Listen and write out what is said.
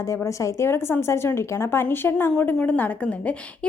അതേപോലെ ശൈത്യ ഇവരൊക്കെ സംസാരിച്ചുകൊണ്ടിരിക്കുകയാണ്. അപ്പോൾ അനീഷേട്ടൻ അങ്ങോട്ടും ഇങ്ങോട്ടും നടക്കുന്നുണ്ട്.